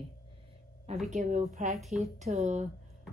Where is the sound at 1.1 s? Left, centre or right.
Right.